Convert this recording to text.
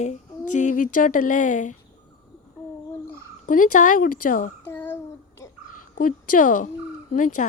ജീവിച്ചോട്ടല്ലേ? കുഞ്ഞു ചായ കുടിച്ചോ? കുടിച്ചോ? ഇന്ന് ചായ.